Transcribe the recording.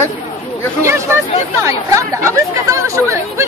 Я ж вас не знаю, правда? А ви сказали, що ви